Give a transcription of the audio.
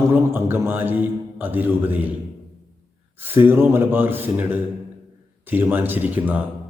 Ernakulam Angamaly അതിരൂപതയിൽ zero Malabar synod തീരുമാനിച്ചിരിക്കുന്ന.